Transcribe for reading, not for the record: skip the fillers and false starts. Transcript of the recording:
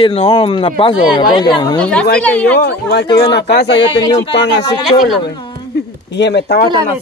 No, una paso. Igual que yo en la casa yo tenía un pan así cholo, y me estaba tan.